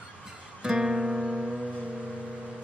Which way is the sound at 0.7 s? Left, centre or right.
Centre.